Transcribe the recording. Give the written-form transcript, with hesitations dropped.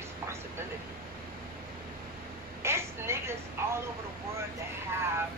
Responsibility. It's niggas all over the world that have.